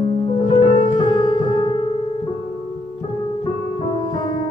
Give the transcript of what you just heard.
(no speech)